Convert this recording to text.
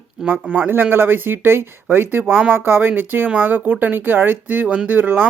மாநிலங்களவை சீட்டை வைத்து பாமகவை நிச்சயமாக கூட்டணிக்கு அழைத்து வந்துவிடலாம்.